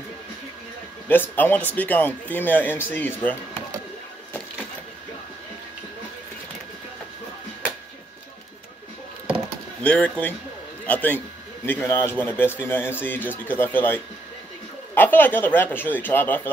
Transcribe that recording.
I want to speak on female MCs, bro. Lyrically, I think Nicki Minaj is one of the best female MCs just because I feel like other rappers really try, but I feel